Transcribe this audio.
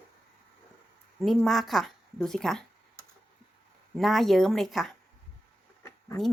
นิ่มมากค่ะ ดูสิคะ หน้าเยิ้มเลยค่ะ นิ่ม